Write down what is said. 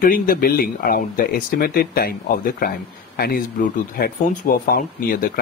Entering the building around the estimated time of the crime, and his Bluetooth headphones were found near the crime.